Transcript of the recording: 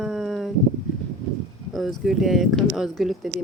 Özgürlüğe yakın. Özgürlük dediğim.